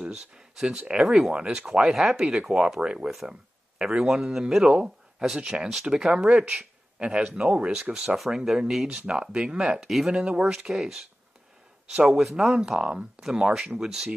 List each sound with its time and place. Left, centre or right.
0.0 s speech: centre
3.1 s a sound: centre
4.0 s a man's voice: centre
4.6 s speech: centre
9.8 s a man's voice: centre
10.7 s speech: centre
12.1 s speech: centre